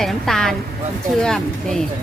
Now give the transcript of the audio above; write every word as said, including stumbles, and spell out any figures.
ส่น้ำตาลน้ำเชื่อมนี่